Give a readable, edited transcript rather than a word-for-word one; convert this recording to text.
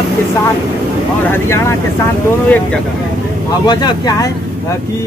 के शान और हरियाणा के शान दोनों एक जगह है। और वजह क्या है कि